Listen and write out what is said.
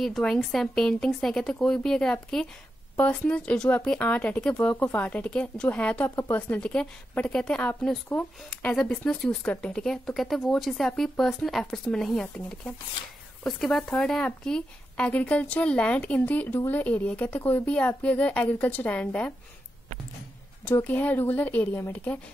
Drawings हैं, paintings हैं, कहते हैं कोई भी अगर आपके पर्सनल जो आपकी आर्ट है, ठीक है, work of art है, ठीक है, जो है तो आपका पर्सनल, ठीक है, बट कहते हैं आपने उसको as a business use करते हैं, ठीक है, तो कहते हैं वो चीज़ें आपकी पर्सनल एफर्ट्स में नहीं आती हैं, ठीक है। उसके बाद थर्ड है आपकी agriculture land in the rural area। कहते हैं कोई भी आपकी अगर एग्रीकल्चर लैंड है जो कि है रूरल एरिया में, ठीक है।